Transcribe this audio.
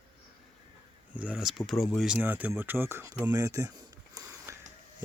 Зараз попробую зняти бачок, промити.